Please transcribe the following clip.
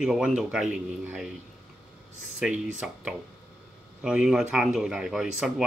呢個溫度計仍然係40度，我應該攤到大概室溫。